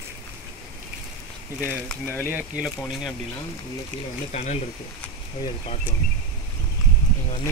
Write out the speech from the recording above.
இது இந்த வழியாக கீழே போனீங்க அப்படின்னா உள்ள கீழே வந்து டனல் இருக்குது, போய் அது பார்க்கலாம். நீங்கள் வந்து.